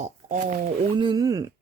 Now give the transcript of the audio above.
오는.